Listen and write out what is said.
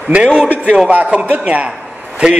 Nếu Đức Giê-hô-va không cất nhà thì